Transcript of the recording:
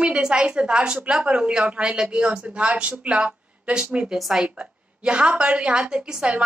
देसाई सिद्धार्थ शुक्ला पर उंगलियां उठाने लगी और सिद्धार्थ शुक्ला रश्मि देसाई पर। यहाँ तक कि सलमान।